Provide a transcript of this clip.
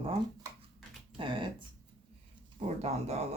Evet. Buradan da alalım.